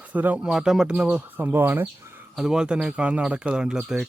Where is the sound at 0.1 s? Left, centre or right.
Centre.